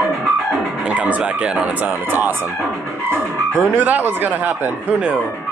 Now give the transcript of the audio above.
And comes back in on its own. It's awesome. Who knew that was gonna happen? Who knew?